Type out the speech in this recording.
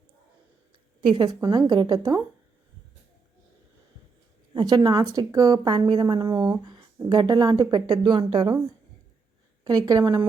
తీసేసుకుందాం గరిటెతో. Actual non stick pan మీద మనము గడ్డ లాంటివి పెట్టద్దు అంటారు, కానీ ఇక్కడ మనము.